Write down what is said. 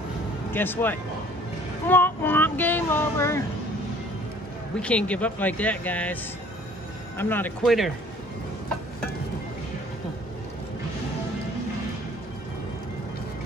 Guess what? Womp womp, game over. We can't give up like that, guys. I'm not a quitter.